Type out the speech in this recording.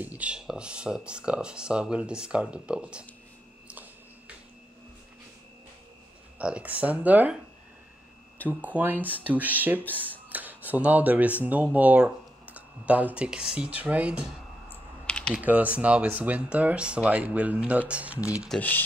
Siege of Pskov, so I will discard the boat. Alexander, 2 coins, 2 ships. So now there is no more Baltic Sea trade because now is winter, so I will not need the